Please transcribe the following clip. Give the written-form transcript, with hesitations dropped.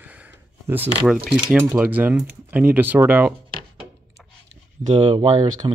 This is where the PCM plugs in. I need to sort out the wires coming.